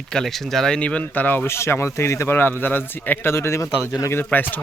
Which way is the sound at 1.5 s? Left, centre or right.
Left.